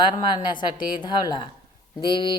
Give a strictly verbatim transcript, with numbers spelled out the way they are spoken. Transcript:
मारण्यासाठी धावला. देवी.